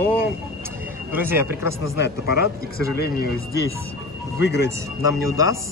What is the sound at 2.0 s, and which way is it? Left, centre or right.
Speech, left.